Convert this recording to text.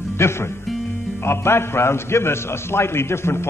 Different. Our backgrounds give us a slightly different